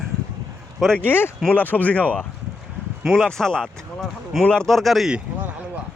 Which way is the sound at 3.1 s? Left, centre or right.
Centre.